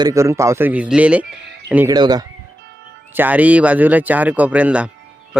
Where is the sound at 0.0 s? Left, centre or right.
Centre.